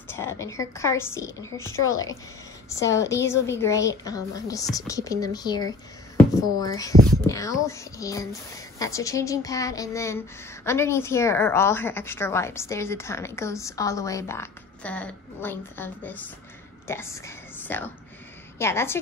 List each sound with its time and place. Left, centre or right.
0.1 s speech: centre